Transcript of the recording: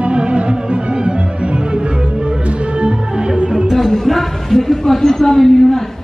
Decât cu acești oameni minunați.